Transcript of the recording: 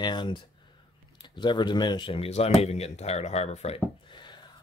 And it's ever diminishing because I'm even getting tired of Harbor Freight.